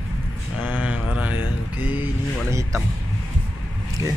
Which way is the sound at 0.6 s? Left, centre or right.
Centre.